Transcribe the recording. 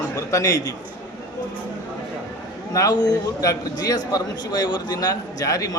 ಬರ್ತಾನೇ ಇದ್ದೀವಿ. ನಾವು ಡಾಕ್ಟರ್ GS Paramashivaiah ವರದಿನ ಜಾರಿ.